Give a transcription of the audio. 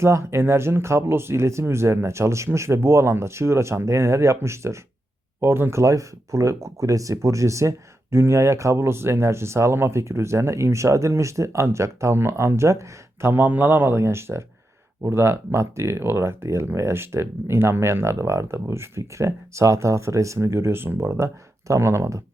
Tesla enerjinin kablosuz iletimi üzerine çalışmış ve bu alanda çığır açan deneyler yapmıştır. Wardenclyffe Kulesi projesi dünyaya kablosuz enerji sağlama fikri üzerine inşa edilmişti. Ancak tamamlanamadı gençler. Burada maddi olarak diyelim veya işte inanmayanlar da vardı bu fikre. Sağ tarafta resmini görüyorsun bu arada. Tamamlanamadı.